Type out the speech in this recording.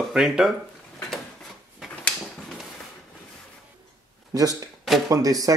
Printer. Just open this